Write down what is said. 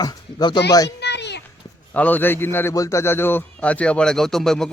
ગૌતમભાઈ, હાલો, જય ગિરનારી બોલતા જાજો. આ છે અમારા ગૌતમભાઈ.